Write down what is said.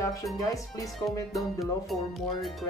Reaction, guys. Please comment down below for more requests.